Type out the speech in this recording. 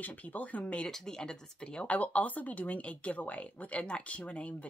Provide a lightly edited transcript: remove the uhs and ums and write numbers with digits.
People who made it to the end of this video. I will also be doing a giveaway within that Q&A video.